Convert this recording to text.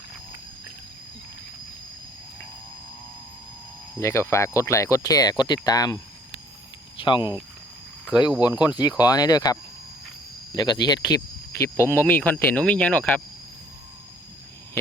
เดี๋ยวก็ฝากกดไลค์กดแชร์กดติดตาม ช่อง เขยอุบลคนสีขอในเด้อครับ เดี๋ยวก็สิเฮ็ดคลิป คลิปผมบ่มีคอนเทนต์บ่มีหยังหรอกครับ